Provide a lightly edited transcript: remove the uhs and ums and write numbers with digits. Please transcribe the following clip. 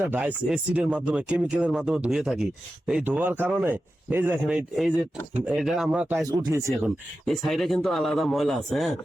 Dice অ্যাসিডের মাধ্যমে, কেমিক্যালের মাধ্যমে ধুয়ে থাকি। এই ধোয়ার কারণে এই দেখেন, এই যে এটা আমরা টাইলস উঠিয়েছি, এখন এই সাইডে কিন্তু আলাদা ময়লা আছে। হ্যাঁ।